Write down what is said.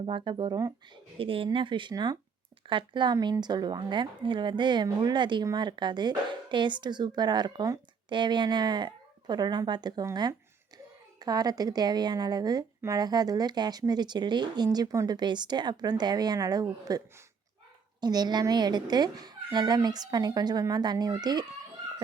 பார்க்க போகிறோம். இது என்ன ஃபிஷ்னால் கட்லா மீன் சொல்லுவாங்க. இதில் வந்து முள் அதிகமாக இருக்காது, டேஸ்ட்டு சூப்பராக இருக்கும். தேவையான பொருள்லாம் பார்த்துக்கோங்க. காரத்துக்கு தேவையான அளவு மிளகாத்தூள், காஷ்மீரி சில்லி, இஞ்சி பூண்டு பேஸ்ட்டு, அப்புறம் தேவையான அளவு உப்பு. இது எல்லாமே எடுத்து நல்லா மிக்ஸ் பண்ணி கொஞ்சம் கொஞ்சமாக தண்ணி ஊற்றி.